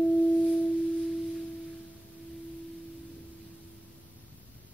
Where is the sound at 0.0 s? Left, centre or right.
Centre.